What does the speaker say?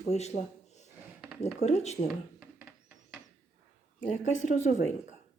Вийшла не коричнева, а якась розовенька.